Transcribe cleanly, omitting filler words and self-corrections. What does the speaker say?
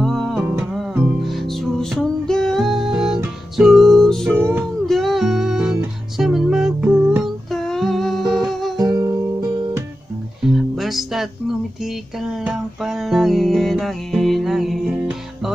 Susundan, susundan, saan man magpunta. Basta't ngumiti ka lang palagi, lagi, lagi.